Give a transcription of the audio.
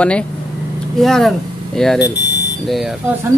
Company? ARL. ARL दे यार।